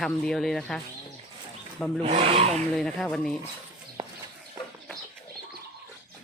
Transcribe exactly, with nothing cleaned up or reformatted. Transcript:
คำเดียวเลยนะคะ บำรุงน้ำนมเลยนะคะ วันนี้